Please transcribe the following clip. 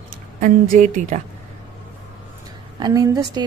and j theta. And இந்த state.